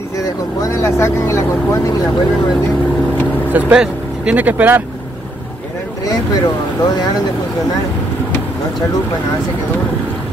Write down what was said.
Si se descompone, la sacan y la componen y la vuelven a vender. Se tiene que esperar. Eran tres, pero dos dejaron de funcionar. No chalupa, nada se quedó uno.